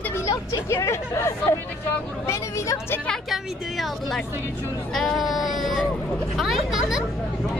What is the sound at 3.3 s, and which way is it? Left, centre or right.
A woman's voice, centre.